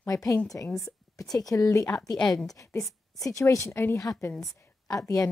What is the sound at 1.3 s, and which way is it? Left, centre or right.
A woman's voice, left.